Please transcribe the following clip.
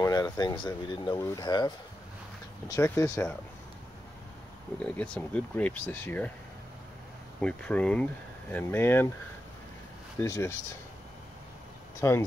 Out of things that we didn't know we would have. And check this out. We're gonna get some good grapes this year. We pruned, and man, there's just tons.